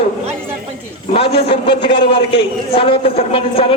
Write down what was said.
మాజీ సర్పంచ్ గారు వారికి సెలవుతో సన్మానించారు.